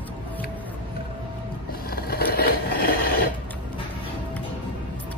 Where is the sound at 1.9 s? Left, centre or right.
Left.